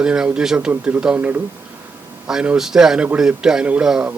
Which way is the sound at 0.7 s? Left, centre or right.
Right.